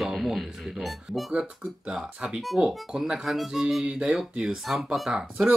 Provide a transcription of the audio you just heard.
とは思うんですけど、僕が作ったサビをこんな感じだよっていう3パターン、それ。